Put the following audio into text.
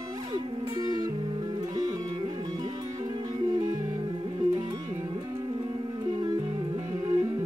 (no speech)